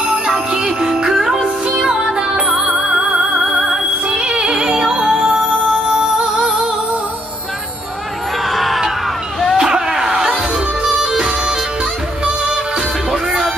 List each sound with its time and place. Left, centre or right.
0.5 s music: right
2.1 s music: right
2.5 s music: centre
4.2 s music: right
8.5 s music: centre
9.6 s a sound: centre
11.0 s bagpipes: centre
13.1 s music: centre